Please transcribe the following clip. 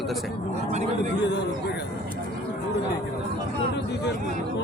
বলতেছে।